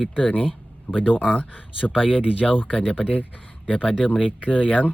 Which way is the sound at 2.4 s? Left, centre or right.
Centre.